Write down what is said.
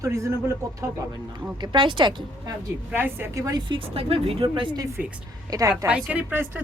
Reasonable কোথাও পাবেন না। ওকে, প্রাইসটা কি? হ্যাঁ জি, প্রাইস একেবারেই ফিক্সড থাকবে, ভিডিওর প্রাইসটাই ফিক্সড। এটা একটা আছে। পাইকারি প্রাইসটা।